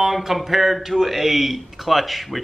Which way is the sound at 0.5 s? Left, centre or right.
Centre.